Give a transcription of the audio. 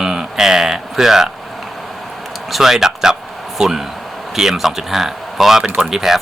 แอร์เพื่อ ช่วยดักจับฝุ่น PM 2.5 เพราะว่าเป็นคนที่แพ้